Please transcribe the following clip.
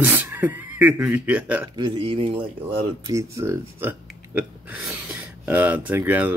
If you have been eating like a lot of pizza and stuff. 10 grams.